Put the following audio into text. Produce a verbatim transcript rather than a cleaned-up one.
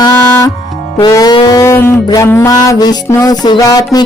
Om Brahma Vishnu Shivathmika.